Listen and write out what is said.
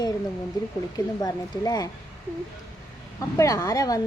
മുന്തിരി കുളിക്കുന്നു പറഞ്ഞിട്ടില്ലേ? അപ്പോഴാരാ വന്ന്?